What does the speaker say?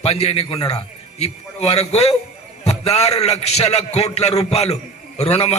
పనిచేయనీకున్నాడా? ఇప్పటి వరకు 16 లక్షల కోట్ల రూపాయలు రుణం.